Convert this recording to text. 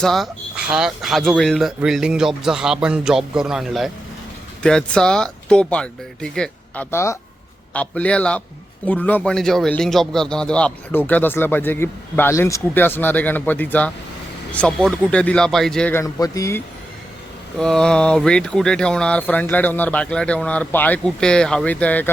हा जो वेल्डिंग जॉबचा हा पण जॉब करून आणला आहे, त्याचा तो पार्ट आहे, ठीक आहे. आता आपल्याला पूर्णपणे जेव्हा वेल्डिंग जॉब करतो ना, तेव्हा आपल्या डोक्यात असलं पाहिजे की बॅलन्स कुठे असणार आहे गणपतीचा, सपोर्ट कुठे दिला पाहिजे, गणपती वेट कुठे ठेवणार, फ्रंटला ठेवणार, बॅकला ठेवणार, पाय कुठे हवेत आहे.